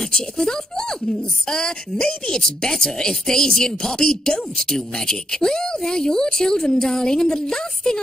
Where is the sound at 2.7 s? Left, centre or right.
Centre.